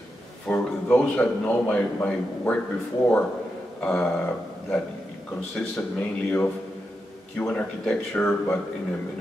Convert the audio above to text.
For those that know my work before, that consisted mainly of Cuban architecture, but in a